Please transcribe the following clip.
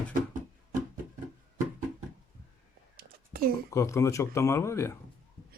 Kulaklığında çok damar var ya.